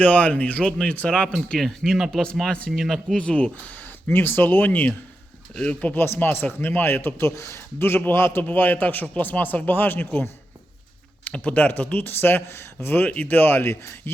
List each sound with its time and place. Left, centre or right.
0.0 s speech: left
1.5 s speech: centre
2.2 s speech: centre
3.2 s speech: centre
4.0 s a man's voice: left
5.9 s a man's voice: left
11.3 s a man's voice: left
13.1 s a man's voice: left